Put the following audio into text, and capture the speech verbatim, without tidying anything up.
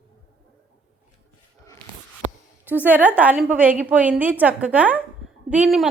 చూసారా, తాలింపు వేగిపోయింది చక్కగా. దీన్ని.